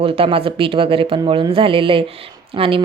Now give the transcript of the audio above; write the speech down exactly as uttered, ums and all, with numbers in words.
बोलता माझं पीठ वगैरे पण मळून झालेलं आहे आणि.